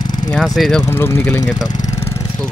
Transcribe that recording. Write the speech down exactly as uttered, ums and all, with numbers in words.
यहाँ से जब हम लोग निकलेंगे तब। दोस्तों।